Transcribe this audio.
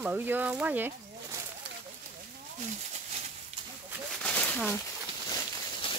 Bự vô quá vậy. À.